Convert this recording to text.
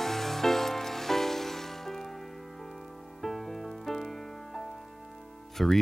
Farid.